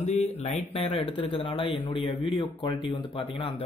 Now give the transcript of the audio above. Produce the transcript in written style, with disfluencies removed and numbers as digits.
வந்து நைட் நேரம் எடுத்திருக்கிறதுனால என்னுடைய வீடியோ குவாலிட்டி வந்து பார்த்தீங்கன்னா அந்த